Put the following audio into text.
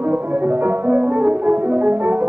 (no speech)